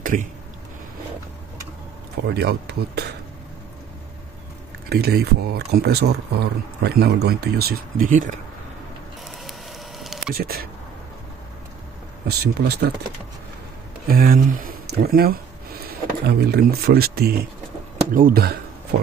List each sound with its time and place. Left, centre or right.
0.0 s a sound: right
2.2 s speech: right
4.8 s speech: right
9.4 s a sound: centre
10.3 s speech: right
12.3 s speech: right
14.0 s speech: right